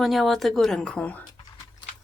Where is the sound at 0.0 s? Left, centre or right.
Centre.